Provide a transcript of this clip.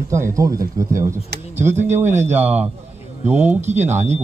혈당에 도움이 될 것 같아요. 저 같은 경우에는 이제 요 기계는 아니고.